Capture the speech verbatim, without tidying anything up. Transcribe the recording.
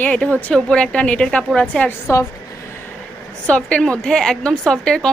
এটা হচ্ছে উপরে একটা নেটের কাপড় আছে আর সফট সফটের মধ্যে, একদম সফটের।